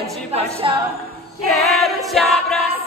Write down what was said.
De paixão, quero te abraçar.